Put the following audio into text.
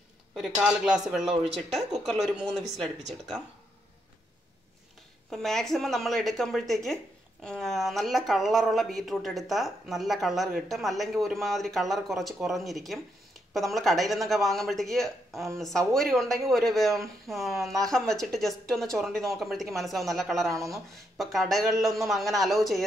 ഒരു 1/4 ഗ്ലാസ് വെള്ളം ഒഴിച്ചിട്ട് കുക്കറിൽ ഒരു 3 വിസിലടുപ്പിച്ചെടുക്കാം. ഇപ്പം മാക്സിമം നമ്മൾ എടുക്കുമ്പോഴത്തേക്ക് നല്ല കളറുള്ള ബീറ്റ്റൂട്ട് എടുത്താൽ നല്ല കളർ കിട്ടും, അല്ലെങ്കിൽ ഒരുമാതിരി കളർ കുറച്ച് കുറഞ്ഞിരിക്കും. ഇപ്പം നമ്മൾ കടയിൽ നിന്നൊക്കെ വാങ്ങുമ്പോഴത്തേക്ക് സൗകര്യം ഉണ്ടെങ്കിൽ ഒരു നഖം വെച്ചിട്ട് ജസ്റ്റ് ഒന്ന് ചുരണ്ടി നോക്കുമ്പോഴത്തേക്ക് മനസ്സിലാവും നല്ല കളറാണോന്ന്. ഇപ്പം കടകളിലൊന്നും അങ്ങനെ അലോ ചെയ്യ.